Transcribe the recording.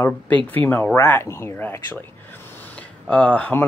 big female rat in here, actually. I'm